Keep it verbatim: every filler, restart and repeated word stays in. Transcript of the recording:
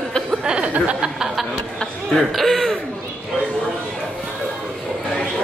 Here.